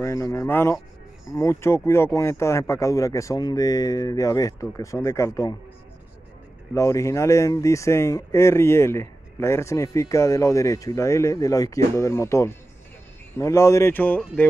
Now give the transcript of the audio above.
Bueno, mi hermano, mucho cuidado con estas empacaduras que son de abesto, que son de cartón. Las originales dicen R y L. La R significa del lado derecho y la L del lado izquierdo del motor. No el lado derecho de